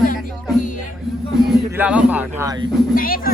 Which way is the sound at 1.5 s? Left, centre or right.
Centre.